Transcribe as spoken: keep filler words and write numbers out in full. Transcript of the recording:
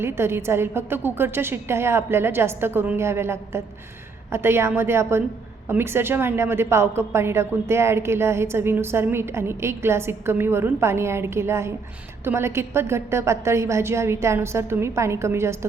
तरी चालेल. फक्त कुकरच्या शिट्ट्या ह्या आपल्याला जास्त करून घ्याव्या लागतात. आता यामध्ये आपण मिक्सरच्या भांड्यामध्ये पाव कप पाणी टाकून ते ॲड केलं आहे, चवीनुसार मीठ आणि एक ग्लास इतकं मी वरून पाणी ॲड केलं आहे. तुम्हाला कितपत घट्ट पातळ ही भाजी हवी त्यानुसार तुम्ही पाणी कमी जास्त.